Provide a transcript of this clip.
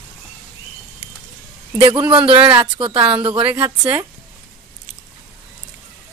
দেখুন বন্ধুরা, রাজ কত আনন্দ করে খাচ্ছে।